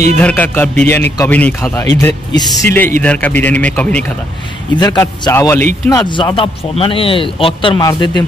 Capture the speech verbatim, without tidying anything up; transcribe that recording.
इधर का बिरयानी कभी नहीं खाता इधर, इसीलिए इधर का बिरयानी मैं कभी नहीं खाता। इधर का चावल इतना ज़्यादा माने अत्तर मार देते हैं।